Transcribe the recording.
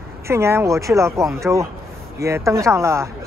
去年我去了广州，也登上了。